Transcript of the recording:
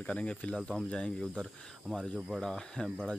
करेंगे। फ़िलहाल तो हम जाएंगे उधर, हमारे जो बड़ा बड़ा।